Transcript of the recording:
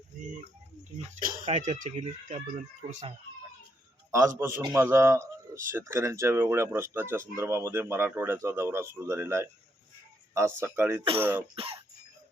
आणि तुम्ही काय चर्चा केली त्याबद्दल थोडं सांगा. आजपासून माझा शेतकऱ्यांच्या वेगवेगळ्या प्रश्नाच्या संदर्भामध्ये मराठवाड्याचा दौरा सुरू झालेला आहे. आज सकाळीच.